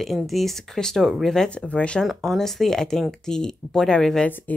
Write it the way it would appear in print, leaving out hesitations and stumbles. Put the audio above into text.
In this crystal rivet version, honestly, I think the border rivet